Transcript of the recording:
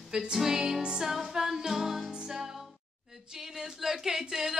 Between self and non-self. The gene is located.